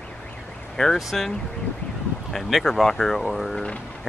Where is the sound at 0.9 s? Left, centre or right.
Centre.